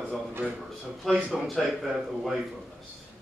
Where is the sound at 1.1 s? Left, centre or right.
Centre.